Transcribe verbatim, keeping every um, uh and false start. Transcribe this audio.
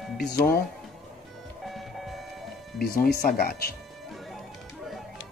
Bison, Bison e Sagat.